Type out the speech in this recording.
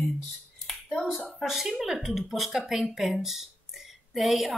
Pens. Those are similar to the Posca paint pens. They